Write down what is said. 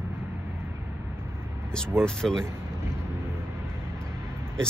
It's worth feeling. It's